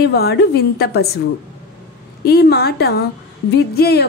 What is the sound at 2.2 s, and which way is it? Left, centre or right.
A woman's voice, left.